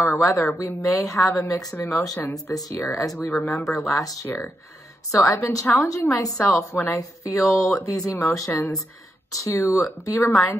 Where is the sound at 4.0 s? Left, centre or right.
Left.